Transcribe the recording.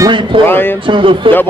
Ryan, Report to the double.